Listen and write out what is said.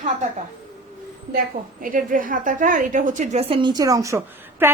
হাতাটা দেখো, এটা হাতাটা আর এটা হচ্ছে ড্রেসের নিচের অংশ।